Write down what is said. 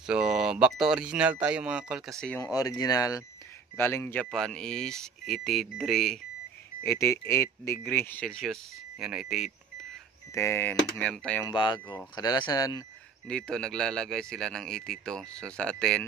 So back to original tayo mga kol, kasi yung original galing Japan is 83, 88 degree Celsius. Yan, 88. Then meron tayong bago. Kadalasan dito naglalagay sila ng 82. So sa atin